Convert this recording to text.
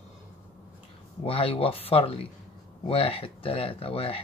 وهيوفر لي 1 3 1.